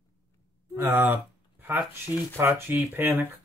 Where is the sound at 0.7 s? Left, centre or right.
Right.